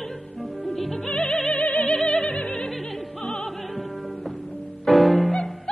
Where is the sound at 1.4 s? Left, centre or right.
Left.